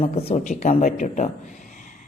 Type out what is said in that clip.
നമുക്ക് സൂക്ഷിക്കാൻ പറ്റും കേട്ടോ.